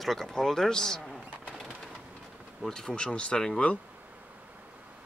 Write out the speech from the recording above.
Cup holders, multifunction steering wheel.